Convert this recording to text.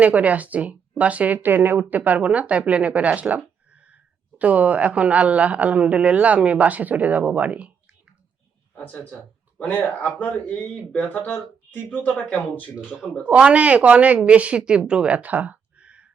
করে আসছি, বাসে ট্রেনে উঠতে পারবো না, তাই প্লেনে করে আসলাম। তো এখন আল্লাহ আলহামদুলিল্লাহ আমি বাসে চড়ে যাব বাড়ি। আচ্ছা আচ্ছা, মানে আপনার এই ব্যথাটার তীব্রতাটা কেমন ছিল যখন ব্যথা? অনেক অনেক বেশি তীব্র ব্যথা।